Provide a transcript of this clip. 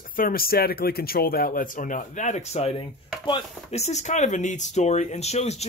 Thermostatically controlled outlets are not that exciting, but this is kind of a neat story and shows